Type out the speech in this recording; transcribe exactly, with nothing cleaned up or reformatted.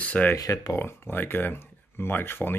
Uh, headphone, like a microphone.